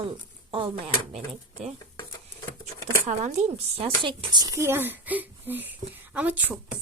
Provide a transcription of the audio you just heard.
Olmayan benekti. Çok da sağlam değilmiş ya. Sürekli çıkıyor. Ama çok güzel.